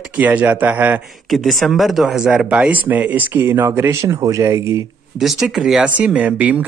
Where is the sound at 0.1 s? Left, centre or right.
Right.